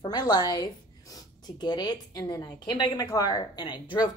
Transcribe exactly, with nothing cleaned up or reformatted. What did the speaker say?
For my life to get it. And then I came back in my car and I drove.